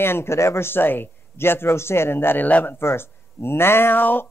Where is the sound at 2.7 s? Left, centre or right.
Left.